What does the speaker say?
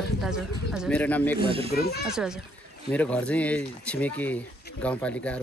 दाजु? हजुर। मेरो नाम मेघबहादुर गुरुङ। हजुर हजुर। मेरो घर चाहिँ यही छिमेकी गाउँपालिका।